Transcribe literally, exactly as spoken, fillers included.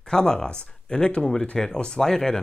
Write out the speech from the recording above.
Kameras, Elektromobilität auf zwei Rädern.